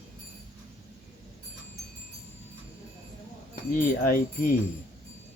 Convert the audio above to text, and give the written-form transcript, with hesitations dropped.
VIP.